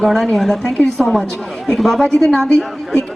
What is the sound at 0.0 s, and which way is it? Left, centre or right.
A woman's voice, centre.